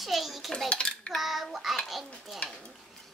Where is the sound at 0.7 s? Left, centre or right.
Centre.